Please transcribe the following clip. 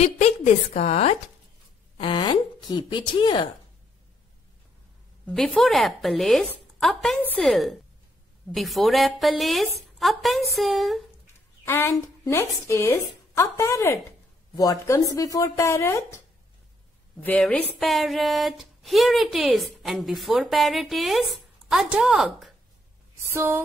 We pick this card and keep it here. Before apple is a pencil. Before apple is a pencil. And next is a parrot. What comes before parrot? Where is parrot? Here it is. And before parrot is a dog. So